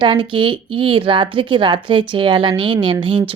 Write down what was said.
ఈ రాత్రికి రాత్రే చేయాలని నిర్ణయించు.